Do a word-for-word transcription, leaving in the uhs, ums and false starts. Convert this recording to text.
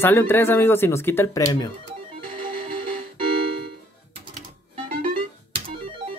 Sale un tres, amigos, y nos quita el premio.